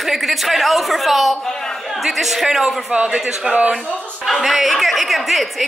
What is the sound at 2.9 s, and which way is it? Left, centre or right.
Speech, centre.